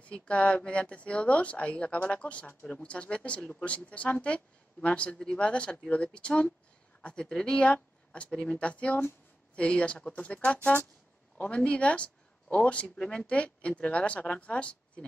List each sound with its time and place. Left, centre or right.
0.1 s speech: centre